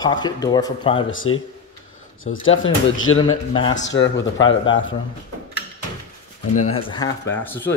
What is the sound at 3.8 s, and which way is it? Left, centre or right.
Speech, left.